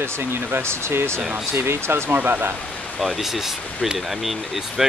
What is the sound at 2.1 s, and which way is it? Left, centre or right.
Speech, right.